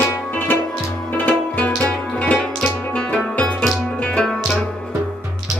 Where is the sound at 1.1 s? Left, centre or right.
Left.